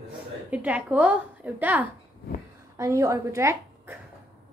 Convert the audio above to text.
यो track हो एउटा, अनि यो अर्को ट्र्याक।